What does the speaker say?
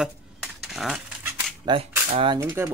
Đó. Đây, những cái.